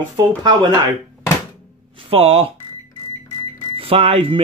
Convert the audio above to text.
Full power now. 4, 5 minutes.